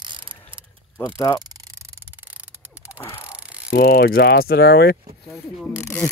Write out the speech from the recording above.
Lift up. A little exhausted, are we?